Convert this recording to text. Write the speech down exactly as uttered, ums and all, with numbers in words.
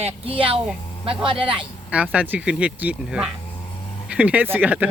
เกี่ยวไม่พอได้ไร เอาซันชื่อขึ้นเฮ็ดกินเถอะ ได้เสือตัว